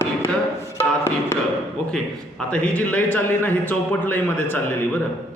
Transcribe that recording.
ता ती ट. ओके, आता ही जी लय चालली ना, ही चौपट लयमध्ये चाललेली बरं.